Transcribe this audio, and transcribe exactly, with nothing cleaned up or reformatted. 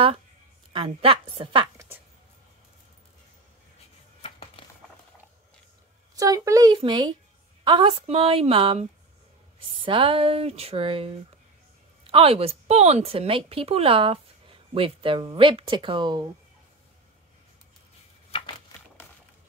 And that's a fact. Don't believe me? Ask my mum. So true. I was born to make people laugh with the rib tickle.